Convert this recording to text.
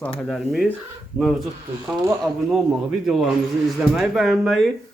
Sahələrimiz mövcuddur. Kanala abunə olmağı, videolarımızı izləməyi, bəyənməyi.